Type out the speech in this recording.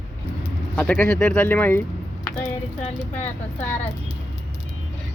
आता कशा तयारी चालली माई? तयारी चालली पाय आता साराची.